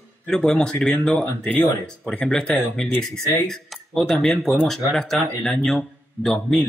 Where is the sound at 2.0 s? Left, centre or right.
Centre.